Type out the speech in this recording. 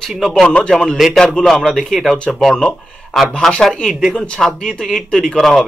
চিহ্ন বর্ণ, যেমন লেটার গুলো আমরা দেখি, এটা হচ্ছে বর্ণ। আর ভাষার ইট, দেখুন ছাদ দিয়ে তো ইট তৈরি করা হবে।